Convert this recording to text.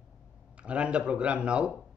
Run the program now.